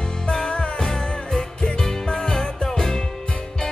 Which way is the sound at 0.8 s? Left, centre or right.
Left.